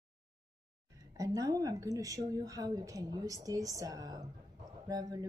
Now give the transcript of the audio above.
And now I'm going to show you how you can use this Revoluv.